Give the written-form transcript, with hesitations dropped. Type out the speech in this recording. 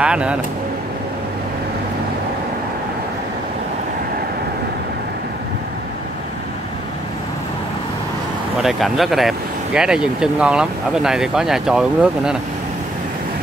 Nữa nè. Qua đây cảnh rất là đẹp, ghé đây dừng chân ngon lắm. Ở bên này thì có nhà chòi uống nước rồi nữa nè.